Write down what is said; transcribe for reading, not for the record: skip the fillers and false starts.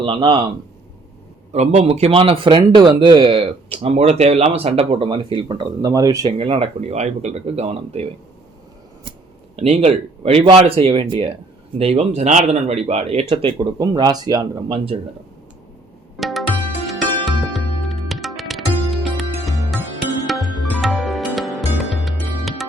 சொல்லலாம்னா, ரொம்ப முக்கியமான ஃப்ரெண்டு வந்து நம்மளோட தேவையில்லாமல் சண்டை போடுற மாதிரி ஃபீல் பண்ணுறது, இந்த மாதிரி விஷயங்கள் நடக்கக்கூடிய வாய்ப்புகள் இருக்குது. கவனம் தேவை. நீங்கள் வழிபாடு செய்ய வேண்டிய தெய்வம் ஜனார்தனன் வழிபாடு ஏற்றத்தை கொடுக்கும். ராசியா நிறம் மஞ்சள் நிறம்.